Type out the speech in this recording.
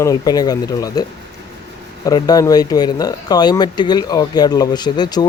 ഉൽപ്പന്നമൊക്കെ വന്നിട്ടുള്ളത്. Red and white വരുന്ന ക്ലൈമറ്റിക്കൽ okay ആയിട്ടുള്ള പശു. ഇത്.